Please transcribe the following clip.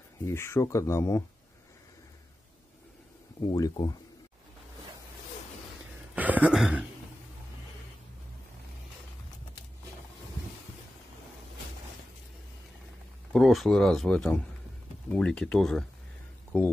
Еще к одному улику. В прошлый раз в этом улике тоже клуб.